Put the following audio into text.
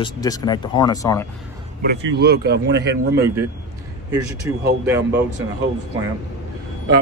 Just disconnect the harness on it. But if you look, I've went ahead and removed it. Here's your two hold down bolts and a hose clamp.